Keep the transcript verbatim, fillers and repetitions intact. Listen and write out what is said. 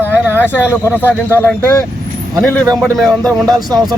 ఆయన ఆశయాలు కొనసాగించాలంటే అనిల్ వెంబడి మేమందరం ఉండాల్సిన అవసరం.